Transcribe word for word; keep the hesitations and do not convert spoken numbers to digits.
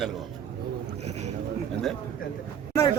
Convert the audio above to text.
కావచ్చు. అంతే.